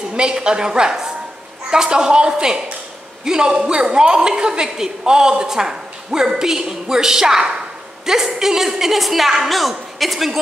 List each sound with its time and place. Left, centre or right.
0.1 s a woman's voice: right; by 10.4 s centre